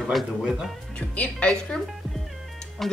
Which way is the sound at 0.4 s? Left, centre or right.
Centre.